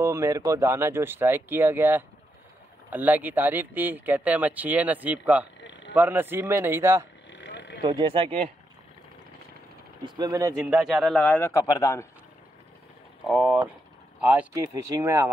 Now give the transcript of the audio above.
तो मेरे को दाना जो स्ट्राइक किया गया है, अल्लाह की तारीफ़ थी। कहते हैं मच्छी है नसीब का, पर नसीब में नहीं था। तो जैसा कि इस पर मैंने ज़िंदा चारा लगाया था कपरदान, और आज की फ़िशिंग में।